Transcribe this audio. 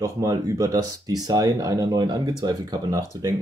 doch mal über das Design einer neuen Angezweifelt-Kappe nachzudenken.